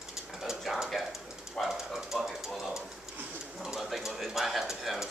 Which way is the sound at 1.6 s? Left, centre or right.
Centre.